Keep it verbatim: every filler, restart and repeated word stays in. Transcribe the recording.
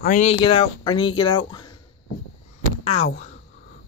I need to get out. I need to get out. Ow.